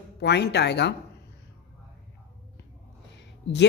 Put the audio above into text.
Point आएगा ये।